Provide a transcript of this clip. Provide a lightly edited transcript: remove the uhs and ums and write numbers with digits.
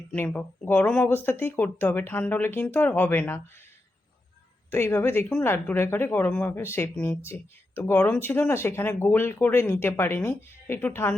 নেব। গরম অবস্থাতেই করতে হবে, ঠান্ডা হলে কিন্তু আর হবে না। তো এইভাবে দেখুন লাড্ডুর আকারে গরমভাবে শেপ নিচ্ছি। তো গরম ছিল না, সেখানে গোল করে নিতে পারিনি, একটু ঠান্ডা।